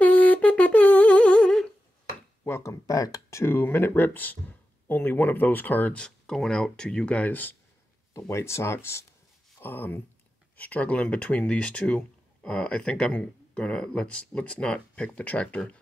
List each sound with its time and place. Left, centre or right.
0.0 s humming: left
2.6 s speech: left
3.3 s speech: left
3.5 s speech: left
5.9 s speech: centre; by 7.5 s left
8.1 s speech: left
9.6 s speech: left
10.6 s speech: left